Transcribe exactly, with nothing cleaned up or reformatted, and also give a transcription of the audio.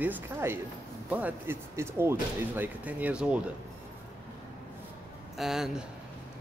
This guy, but it's it's older. It's like ten years older. And.